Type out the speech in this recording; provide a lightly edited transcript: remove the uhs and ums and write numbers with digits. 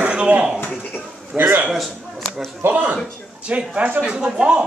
To the wall. What's the question? What's the question? Hold on. Jake, back up to the wall.